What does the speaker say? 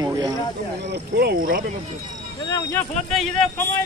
हो गया। थोड़ा हो रहा है।